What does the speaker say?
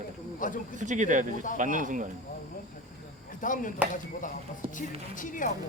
수직이 돼야 되지. 맞는 순간에. 그 다음 연도 다시 보다가 7위하고.